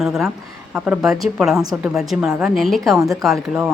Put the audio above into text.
Gram. அப்புறம் பஜ்ஜி போடலாம்னு சொல்லிட்டு பஜ்ஜி மிளகா, நெல்லிக்காய் வந்து 1/4 கிலோ.